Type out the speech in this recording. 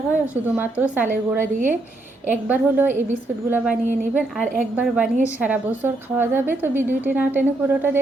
হয়। শুধুমাত্র চালের গুঁড়া দিয়ে একবার হলো এই বিস্কুটগুলো বানিয়ে নেবেন, আর একবার বানিয়ে সারা বছর খাওয়া যাবে। তো ভিডিওটি না টেনে পুরোটা।